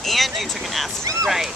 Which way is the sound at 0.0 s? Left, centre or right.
Centre.